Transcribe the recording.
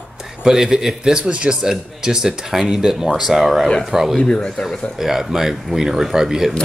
But if this was just a tiny bit more sour, I would probably... You'd be right there with it. Yeah, my wiener would probably be hitting.